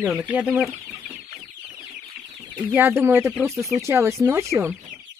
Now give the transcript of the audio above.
Я думаю, это просто случалось ночью.